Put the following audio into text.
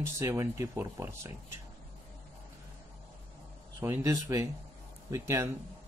74%. So in this way we can